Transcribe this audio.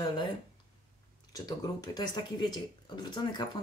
Czy do grupy. To jest taki, wiecie, odwrócony kapłan.